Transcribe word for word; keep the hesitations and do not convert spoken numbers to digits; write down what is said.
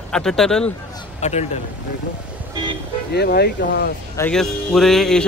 अटल tunnel, अटल tunnel देख लो। ये भाई कहाँ, I guess पूरे एशिया।